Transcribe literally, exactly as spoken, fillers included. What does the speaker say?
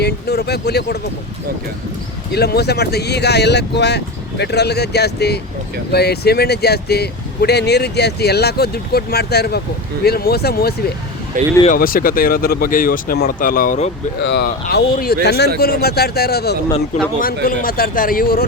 ಎಂಟ್ನೂರು ರೂಪಾಯಿ ಕೂಲಿ ಕೊಡಬೇಕು. ಓಕೆ. ಇಲ್ಲ ಮೋಸ ಮಾಡ್ತಾರೆ. ಈಗ ಎಲ್ಲಕ್ಕೂ ಪೆಟ್ರೋಲ್ಗೆ ಜಾಸ್ತಿ, ಸಿಮೆಂಟ್ ಜಾಸ್ತಿ, ಕುಡಿಯೋ ನೀರು ಜಾಸ್ತಿ, ಎಲ್ಲಕ್ಕೂ ದುಡ್ಡು ಕೊಟ್ಟು ಮಾಡ್ತಾ ಇರಬೇಕು. ಇಲ್ಲ ಮೋಸ ಮೋಸವೇ. ಡೈಲಿ ಅವಶ್ಯಕತೆ ಇರೋದ್ರ ಬಗ್ಗೆ ಯೋಚನೆ ಮಾಡ್ತಾ ಇಲ್ಲ ಅವರು. ಅವರು ತನ್ನ ಅನುಕೂಲಕ್ಕೆ ಮಾತಾಡ್ತಾ ಇರೋದು ಅದು. ತನ್ನ ಅನುಕೂಲಕ್ಕೆ. ತಮ್ಮ ಅನುಕೂಲಕ್ಕೆ ಮಾತಾಡ್ತಾರೆ ಇವರು.